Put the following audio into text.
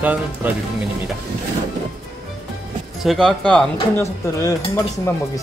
브라질 핑맨입니다. 제가 아까 암컷 녀석들을 한 마리씩만 먹이.